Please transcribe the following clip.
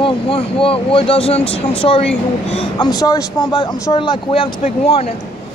What doesn't? I'm sorry. I'm sorry, SpongeBob. I'm sorry, like, we have to pick one.